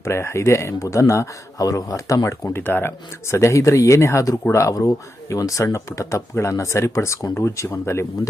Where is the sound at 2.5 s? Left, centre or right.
Left.